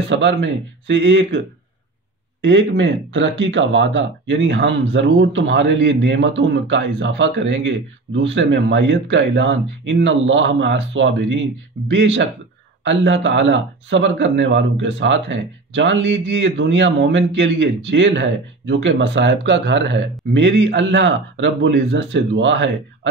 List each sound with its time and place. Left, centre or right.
0.1 s speech: right
2.4 s speech: right